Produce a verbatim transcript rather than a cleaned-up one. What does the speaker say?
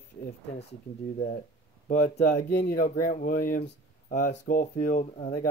If Tennessee can do that. But, uh, again, you know, Grant Williams, uh, Schofield, uh, they got